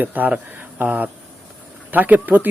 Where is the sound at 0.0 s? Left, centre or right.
Right.